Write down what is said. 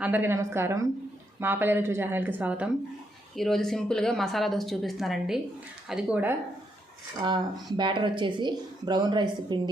అందరికీ నమస్కారం. మా పల్లె రుచులు ఛానల్కి స్వాగతం. ఈరోజు సింపుల్గా మసాలా దోశ చూపిస్తున్నానండి. అది కూడా బ్యాటర్ వచ్చేసి బ్రౌన్ రైస్ పిండి.